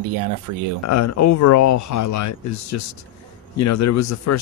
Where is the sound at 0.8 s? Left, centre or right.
Left.